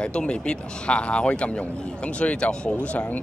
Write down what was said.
都未必下下可以咁容易，咁所以就好想。